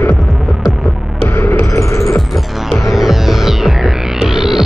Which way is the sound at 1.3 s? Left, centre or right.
Left.